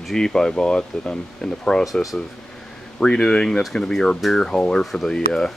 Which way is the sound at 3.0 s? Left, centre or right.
Centre.